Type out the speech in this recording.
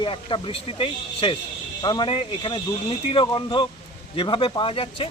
একটা বৃষ্টিতেই শেষ। তার মানে এখানে দুর্নীতিরও গন্ধ যেভাবে পাওয়া যাচ্ছে।